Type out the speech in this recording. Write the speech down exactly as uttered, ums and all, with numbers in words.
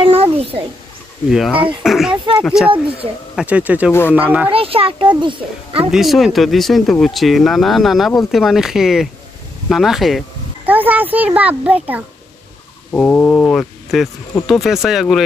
দিছে। ইয়া। আচ্ছা আচ্ছা আচ্ছা আচ্ছা, ও নানা। তারপরে শার্টও দিছে। দিছুন তো, দিছুন তো বুঝছি। নানা নানা বলতে মানে খেয়ে নানা খেয়ে তো শাশির বাপ বেটা। ও তে ও তো ফেসাইয়া ঘুরে।